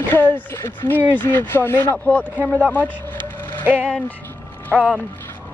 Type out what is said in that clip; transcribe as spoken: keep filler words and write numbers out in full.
Because it's New Year's Eve, so I may not pull out the camera that much. And, um,